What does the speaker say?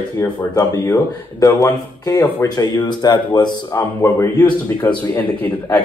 Here for W. The 1k of which I used, that was what we're used to because we indicated x.